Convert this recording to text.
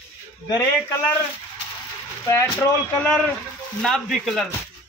Grey colour, petrol colour, Nabhi colour.